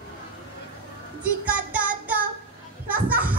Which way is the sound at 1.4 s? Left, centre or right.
Centre.